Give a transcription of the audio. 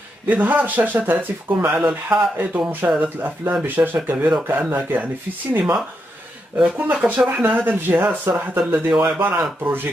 لإظهار شاشة هاتفكم على الحائط ومشاهدة الأفلام بشاشة كبيرة وكأنك يعني في سينما. كنا قد شرحنا هذا الجهاز صراحة الذي هو عبارة عن.